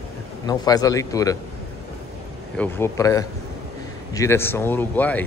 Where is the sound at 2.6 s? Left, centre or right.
Centre.